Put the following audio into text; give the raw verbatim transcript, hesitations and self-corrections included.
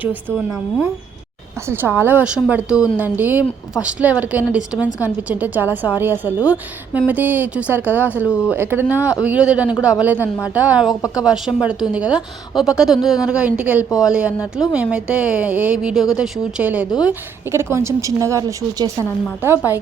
చూస్తూ ఉన్నాము. అసలు చాలా వర్షం పడుతూ ఉందండి. ఫస్ట్లో ఎవరికైనా డిస్టర్బెన్స్ కనిపించింటే చాలా సారీ. అసలు మేమైతే చూసారు కదా, అసలు ఎక్కడైనా వీడియో తీయడానికి కూడా అవ్వలేదన్నమాట. ఒక పక్క వర్షం పడుతుంది కదా, ఒక పక్క తొందర తొందరగా ఇంటికి వెళ్ళిపోవాలి అన్నట్లు మేమైతే ఏ వీడియో అయితే షూట్ చేయలేదు. ఇక్కడ కొంచెం చిన్నగా అట్లా షూట్ చేశాను అనమాట. పైకి.